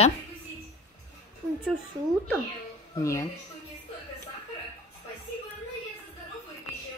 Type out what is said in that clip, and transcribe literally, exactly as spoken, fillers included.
Он что, с лутом? Нет.